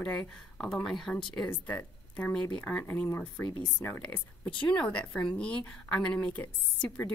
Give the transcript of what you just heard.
Day, although my hunch is that there maybe aren't any more freebie snow days. But you know that from me, I'm going to make it super